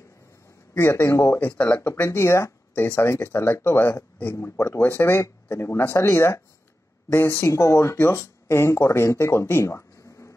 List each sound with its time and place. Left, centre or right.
0.7 s speech: left
7.4 s speech: left